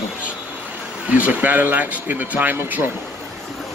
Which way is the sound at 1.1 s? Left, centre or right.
Right.